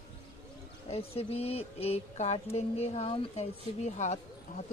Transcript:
ऐसे भी एक काट लेंगे हम, ऐसे भी हाथों।